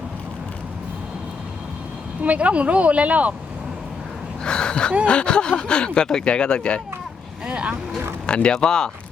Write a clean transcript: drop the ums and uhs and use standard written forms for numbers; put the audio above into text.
ไม่ต้องรู้เลยหรอก ก็ตกใจก็ตกใจ เออเอา อันเดียวป่ะ